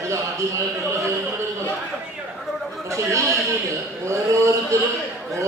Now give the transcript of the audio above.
ഇത് ആദ്യമായിട്ടല്ല ഹിയറിംഗിൽ വരുന്നത്. പക്ഷെ ഈ രീതിയിൽ ഓരോരുത്തരും.